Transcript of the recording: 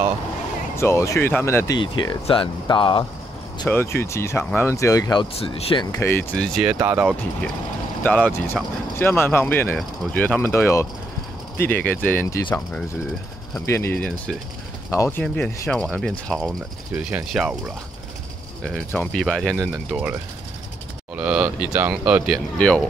走去他们的地铁站搭车去机场，他们只有一条直线可以直接搭到地铁，搭到机场，现在蛮方便的。我觉得他们都有地铁可以直接连机场，真的是很便利的一件事。然后今天现在晚上变超冷，就是现在下午了，从比白天真冷多了。有了一张2.6。